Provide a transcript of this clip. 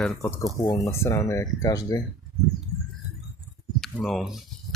Pod kopułą nasrany jak każdy. No.